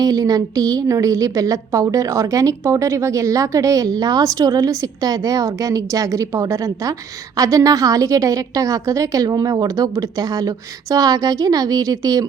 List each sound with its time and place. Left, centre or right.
0.0 s a woman's voice: right